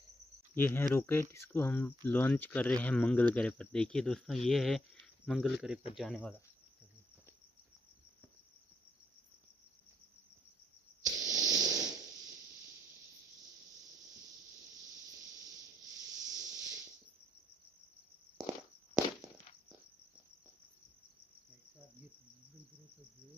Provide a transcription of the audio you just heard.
ये है रॉकेट, इसको हम लॉन्च कर रहे हैं मंगल ग्रह पर। देखिए दोस्तों, ये है मंगल ग्रह पर जाने वाला।